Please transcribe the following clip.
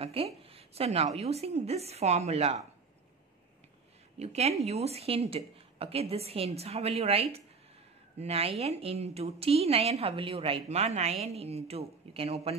Okay, so now using this formula, you can use hint. Okay, this hint. So how will you write? 9 into T9, how will you write? Ma, 9 into, you can open